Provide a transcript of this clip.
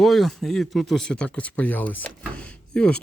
І тут ось так от спаялися. І ось.